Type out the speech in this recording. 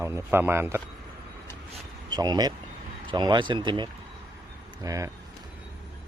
ประมาณสัก2 เมตร 200 เซนติเมตร นะฮะ